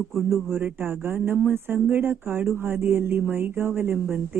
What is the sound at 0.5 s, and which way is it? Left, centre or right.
Speech, right.